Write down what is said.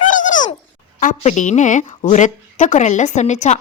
கூறுகிறேன் அப்படின்னு உரத்த குரல்ல சொன்னுச்சான்.